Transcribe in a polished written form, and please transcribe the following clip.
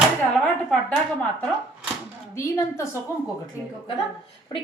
ఇది అలవాటు పడ్డాక మాత్రం దీనంత సుఖం ఇంకొకటి లేదు కదా. ఇప్పుడు.